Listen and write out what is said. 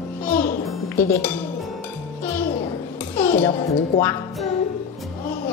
弟弟，这个胡瓜。